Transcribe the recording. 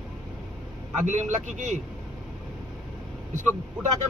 Aglim laki ki. इसको उठा के।